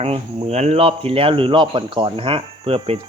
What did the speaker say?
เหมือนรอบที่แล้วหรือรอบก่อนๆนะฮะเพื่อเป็น